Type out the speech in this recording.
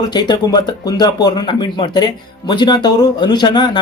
ಚೈತ್ರ ಕುಂದಾಪು ಅವ್ರನ್ನ ನಾಮಿನೇಟ್ ಮಾಡ್ತಾರೆ. ಮಂಜುನಾಥ್ ಅವರು ಅನುಷಾನ.